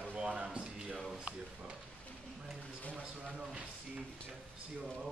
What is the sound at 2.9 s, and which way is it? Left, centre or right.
Speech, centre.